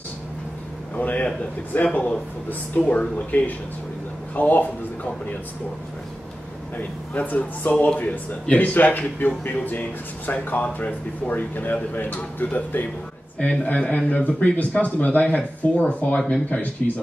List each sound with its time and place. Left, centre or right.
0.9 s speech: left
7.2 s speech: left
13.4 s a man's voice: left